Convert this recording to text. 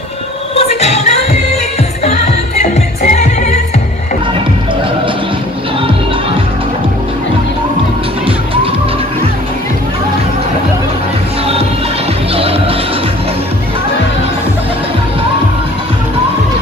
What's it gonna be? 'Cause I can't pretend.